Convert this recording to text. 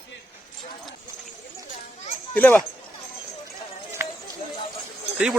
ಇಲ್ಲ ಬಾ. ಕೈ.